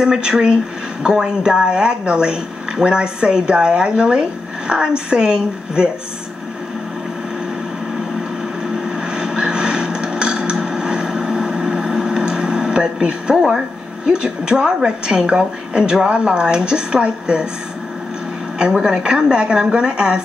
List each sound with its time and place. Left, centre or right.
0.0 s a woman's voice: centre
8.8 s a sound: centre
14.0 s a woman's voice: right
18.6 s a woman's voice: right